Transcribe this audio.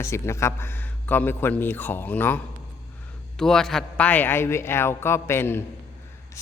50 นะครับ ก็ไม่ควรมีของเนาะ ตัวถัดไป IVL ก็เป็น